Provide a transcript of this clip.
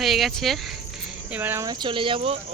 হয়ে গেছে, এবার আমরা চলে যাব।